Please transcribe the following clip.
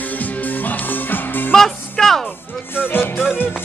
Moscow!